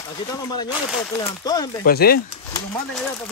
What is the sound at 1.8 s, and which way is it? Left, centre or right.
Speech, left.